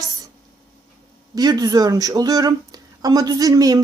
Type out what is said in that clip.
Bir düz örmüş oluyorum. Ama düz ilmeğim